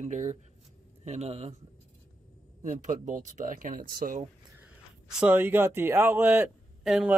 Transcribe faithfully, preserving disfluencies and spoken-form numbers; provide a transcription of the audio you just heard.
And uh, then put bolts back in it. So, so you got the outlet, inlet.